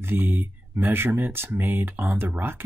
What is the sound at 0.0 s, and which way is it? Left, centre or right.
Speech, right.